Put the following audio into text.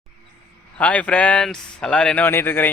Hi friends, எல்லோரும் என்ன பண்ணிட்டு இருக்கிறீங்க?